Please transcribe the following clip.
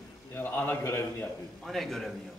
Yani ana görevini yapıyor. Ana görevini yapıyor.